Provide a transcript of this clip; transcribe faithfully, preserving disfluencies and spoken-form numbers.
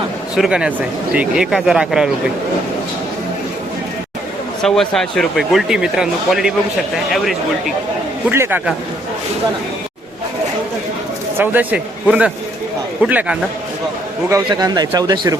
सुरगाण्याचा आहे. ठीक, एक हजार अकरा रुपये. सव्वा सहाशे रुपये गोल्टी. मित्रांनो, क्वालिटी बघू शकता, ॲव्हरेज गोल्टी. कुठले काका? चौदाशे पूर्ण. कुठला कांदा? उगावचा कांदा आहे, चौदाशे रुपये.